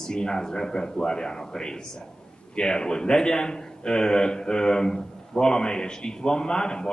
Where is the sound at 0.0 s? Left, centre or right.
Centre.